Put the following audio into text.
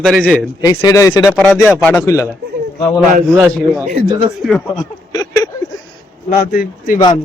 যে এই সাইডে পাড়া দিয়া পাটা খুললা। না, তুই বান।